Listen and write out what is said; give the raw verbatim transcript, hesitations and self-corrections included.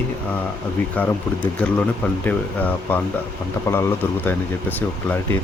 ఆ, అవి కారంపూడి దగ్గరలోనే పంట పంట పంట పొలాల్లో దొరుకుతాయని చెప్పేసి ఒక క్లారిటీ.